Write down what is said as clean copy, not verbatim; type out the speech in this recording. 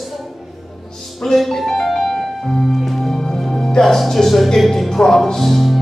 Splendid. That's just an empty promise.